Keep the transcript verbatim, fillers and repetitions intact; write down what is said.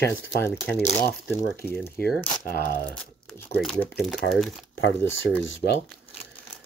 Chance to find the Kenny Lofton rookie in here. Uh, great Ripken card, part of this series as well.